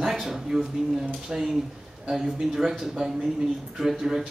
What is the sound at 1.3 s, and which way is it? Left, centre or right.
Speech, right.